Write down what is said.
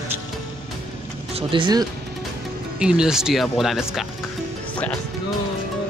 So this is University of Ghulam Ishaq.